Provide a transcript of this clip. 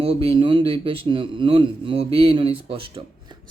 মুবিনুন দুই পেশ নুন, মুবিনুন স্পষ্ট।